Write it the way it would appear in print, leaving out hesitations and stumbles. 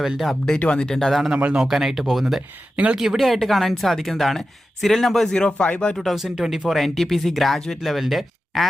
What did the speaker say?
ലെവലിന്റെ update വന്നിട്ടുണ്ട്. അതാണ് നമ്മൾ നോക്കാനായിട്ട് പോകുന്നത്. നിങ്ങൾക്ക് ഇവിടെയായിട്ട് കാണാൻ സാധിക്കുന്നതാണ് serial number 05/2024 NTPC graduate ലെവലിന്റെ.